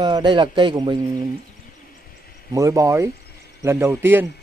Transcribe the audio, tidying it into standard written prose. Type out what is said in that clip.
Đây là cây của mình mới bói lần đầu tiên.